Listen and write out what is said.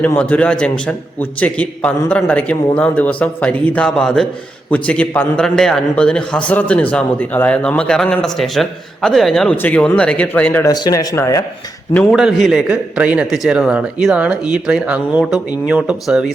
മധുര junction, ഉച്ചയ്ക്ക് 12:30-ക്ക് മൂന്നാം ദിവസം ഫരീദാബാദ്, ഉച്ചയ്ക്ക് 12:50 ഹസ്രത്ത് നിസാമുദ്ദീൻ, അതായത് നമുക്ക് ഇറങ്ങേണ്ട സ്റ്റേഷൻ. അത് കഴിഞ്ഞാൽ ഉച്ചയ്ക്ക് 1:30-ക്ക് ട്രെയിനിന്റെ ഡെസ്റ്റിനേഷനായ ന്യൂഡൽഹിയിലേക്ക് ട്രെയിൻ എത്തിച്ചേരുന്നതാണ്. ഇതാണ് ഈ ട്രെയിൻ അങ്ങോട്ടും ഇങ്ങോട്ടും സർവീസ്.